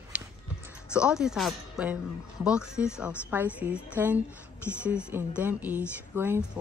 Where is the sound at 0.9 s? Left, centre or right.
Centre.